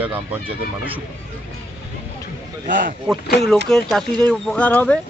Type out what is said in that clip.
গ্রাম পঞ্চায়েতের মানুষ উপকৃত। হ্যাঁ, প্রত্যেক লোকের চাষিদের উপকার হবে।